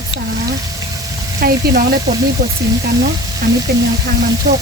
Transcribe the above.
ษา ให้พี่น้องได้ปลดหนี้ปลดสินกันเนาะอันนี้เป็นแนวทางนำโชค